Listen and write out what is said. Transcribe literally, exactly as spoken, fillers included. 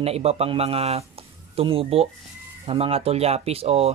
Na iba pang mga tumubo na mga tulyapis o.